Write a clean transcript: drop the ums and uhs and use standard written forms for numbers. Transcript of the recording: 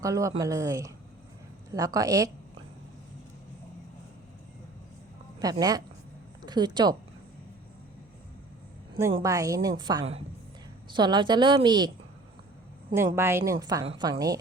ก็รวบมาเลย แล้วก็ x แบบนี้คือจบ 1 ใบ 1 ฝั่ง ส่วนเราจะเริ่มอีก 1 ใบ 1 ฝั่งฝั่งนี้